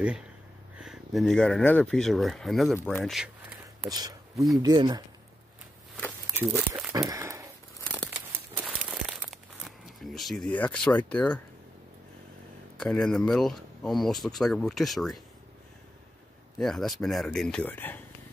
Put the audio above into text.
See? Then you got another piece of another branch that's weaved in to it. And you see the X right there? Kind of in the middle. Almost looks like a rotisserie. Yeah, that's been added into it.